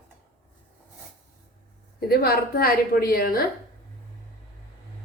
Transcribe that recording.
ഇത് വറുത്ത അരിപ്പൊടിയാണ്.